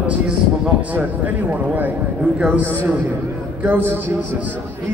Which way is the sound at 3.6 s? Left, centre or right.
Right.